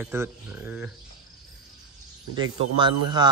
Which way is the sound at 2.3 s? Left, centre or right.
Centre.